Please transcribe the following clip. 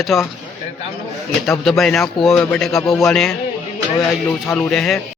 તો એ ધબધબાઈ નાખવું હવે બટેકા પૌવાને. હવે આટલું ચાલુ રહે.